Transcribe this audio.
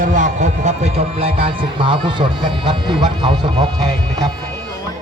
ธันวาคมครับไปชมรายการศึกมหากุศลกันครับที่วัดเขาสมอแคงนะครับ